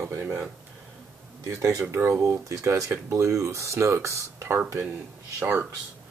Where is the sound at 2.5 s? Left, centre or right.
Right.